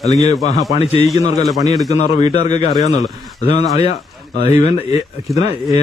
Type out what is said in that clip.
അല്ലെങ്കിൽ പണി ചെയ്യിക്കുന്നവർക്ക് അല്ലെ പണിയെടുക്കുന്നവരുടെ വീട്ടുകാർക്കൊക്കെ അറിയാവുന്നുള്ളൂ. അതേപോലെ അളിയ ഇവൻ കിതന?